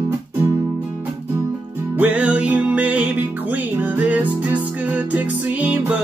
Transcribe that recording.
Well, you may be queen of this discotheque scene, but